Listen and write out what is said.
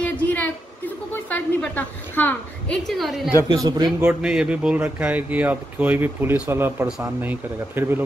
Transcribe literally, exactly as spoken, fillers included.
जी रहा है, किसी को कोई फर्क नहीं पड़ता। हाँ, एक चीज और रियलाइज हुआ मुझे, जबकि सुप्रीम कोर्ट ने ये भी बोल रखा है कि अब कोई भी पुलिस वाला परेशान नहीं करेगा, फिर भी लोग।